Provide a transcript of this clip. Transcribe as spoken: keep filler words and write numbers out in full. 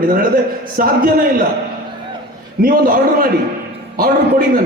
ನಾನು ಹೇಳಿದೆ, ಸಾಧ್ಯನೇ ಇಲ್ಲ, ನೀವೊಂದು ಆರ್ಡರ್ ಮಾಡಿ, ಆರ್ಡರ್ ಕೊಡಿ. ನನಗೆ.